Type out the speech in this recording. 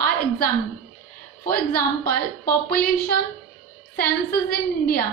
Are examined. For example, population census in India.